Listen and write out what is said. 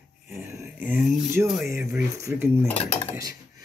And enjoy every freaking minute of it.